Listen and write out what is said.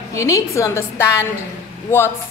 You need to understand what